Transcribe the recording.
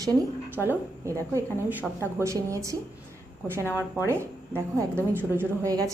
নিই। চলো, এই দেখো এখানে আমি সবটা ঘষে নিয়েছি। ঘষে নেওয়ার পরে দেখো একদমই ঝুরো ঝুরো হয়ে গেছে।